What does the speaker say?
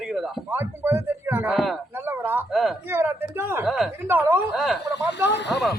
பார்க்கும் போதே தெரிஞ்சுக்கிறாங்க நல்லவரா தீயவரா தெரிஞ்சா இருந்தாலும் உங்களை பார்த்தா.